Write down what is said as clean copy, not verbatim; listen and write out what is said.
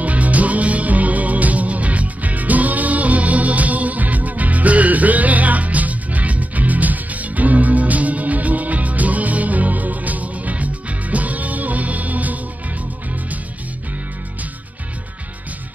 Hey, hey.